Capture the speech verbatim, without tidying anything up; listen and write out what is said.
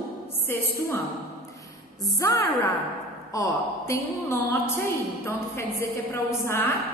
Sexto ano. Zara, ó, tem um not aí, então quer dizer que é para usar.